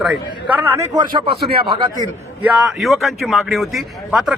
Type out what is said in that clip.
राहील, कारण अनेक वर्षापासून या भागातील या युवकांची मागणी होती. मात्र.